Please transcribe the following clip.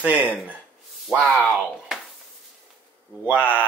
Thin. Wow. Wow.